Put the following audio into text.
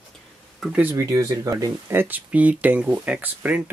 Today's video is regarding HP TangoX printer.